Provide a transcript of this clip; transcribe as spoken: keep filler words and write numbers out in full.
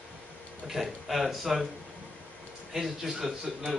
Okay, uh, so here's just a little.